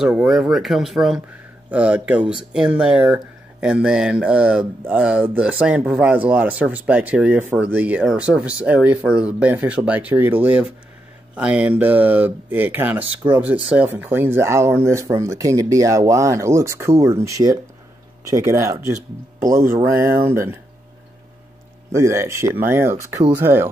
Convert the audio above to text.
Or wherever it comes from, goes in there, and then the sand provides a lot of surface bacteria for the, or surface area for the beneficial bacteria to live, and it kind of scrubs itself and cleans it. I learned this from the King of DIY, and it looks cooler than shit. Check it out. Just blows around, and look at that shit, man. It looks cool as hell.